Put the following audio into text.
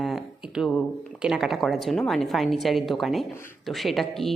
একটু কেনাকাটা করার জন্য, মানে ফার্নিচারের দোকানে। তো সেটা কি